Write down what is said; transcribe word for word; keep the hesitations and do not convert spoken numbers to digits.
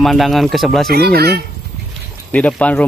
Pemandangan ke sebelah sininya nih, di depan rumah.